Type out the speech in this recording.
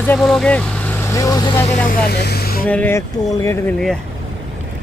से बोलोगे मैं वो से करके जाऊँगा। मेरे एक टोल गेट मिल गया।